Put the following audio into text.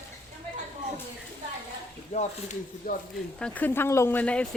สุดยอดจริงๆสุดยอดจริง ทั้งขึ้นทั้งลงเลยนะ FC.